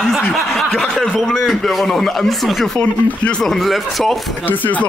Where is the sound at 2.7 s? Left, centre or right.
Left.